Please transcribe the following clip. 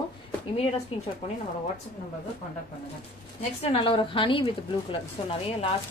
இமீடியட்டாக ஸ்க்ரீன்ஷாட் பண்ணி நம்மளோட வாட்ஸ்அப் நம்பருக்கு கான்டாக்ட் பண்ணுங்கள். நெக்ஸ்ட் நல்ல ஒரு honey with blue colour. So நிறைய லாஸ்ட்.